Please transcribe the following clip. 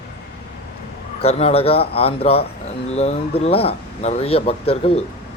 கர்நாடகா, ஆந்திராலேருந்துலாம் நிறைய பக்தர்கள்.